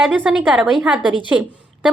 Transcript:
કાયદેસરની કાર્યવાહી હાથ ધરી છે.